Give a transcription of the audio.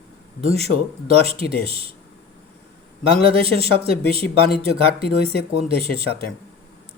210টি দেশ। বাংলাদেশের সবচেয়ে বেশি বাণিজ্য ঘাটতি রয়েছে কোন দেশের সাথে?